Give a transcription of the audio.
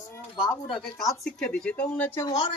বাবুরাকে কাজ শিক্ষা দিচ্ছে তো মনে হচ্ছে ওর।